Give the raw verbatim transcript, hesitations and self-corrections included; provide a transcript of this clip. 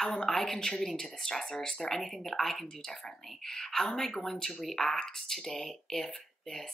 How am I contributing to the stressor? Is there anything that I can do differently? How am I going to react today if this